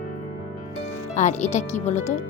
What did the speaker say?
আর এটা কি বলতো?